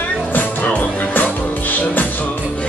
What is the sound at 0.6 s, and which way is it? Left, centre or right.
Music, left.